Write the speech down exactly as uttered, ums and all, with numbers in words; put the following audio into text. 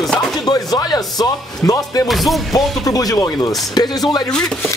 Round dois, olha só, nós temos um ponto pro Blood Longinus. três, dois, um, let it rip.